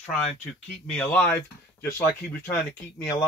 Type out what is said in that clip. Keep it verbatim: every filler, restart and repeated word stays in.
Trying to keep me alive, just like he was trying to keep me alive.